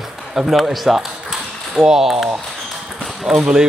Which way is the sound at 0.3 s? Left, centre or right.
Centre.